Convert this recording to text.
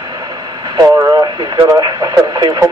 Or you've got a 17-foot